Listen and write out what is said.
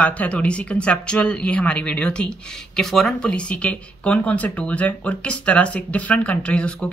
बात है, थोड़ी सी कंसेप्चुअल ये हमारी वीडियो थी कि फॉरेन पॉलिसी के कौन कौन से टूल्स हैं और किस तरह से डिफरेंट कंट्रीज उसको।